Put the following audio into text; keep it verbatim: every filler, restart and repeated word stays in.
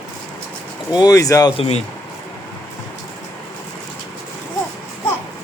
কই যাও তুমি?